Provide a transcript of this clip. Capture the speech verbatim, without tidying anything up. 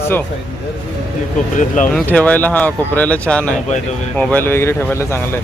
So कोपऱ्यात लावून. ठेवायला, हा, कोपऱ्याला छान आहे. मोबाईल वगैरे. मोबाईल वगैरे ठेवायला चांगलं आहे.